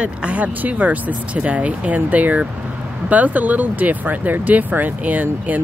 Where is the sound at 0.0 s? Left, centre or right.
Right.